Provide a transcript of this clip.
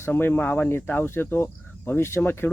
સમયમાં આવા નેતા આવશે તો ભવિષ્યમાં ખેડૂત.